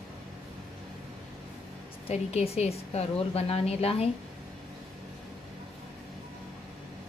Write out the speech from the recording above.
इस तरीके से इसका रोल बना लेना है।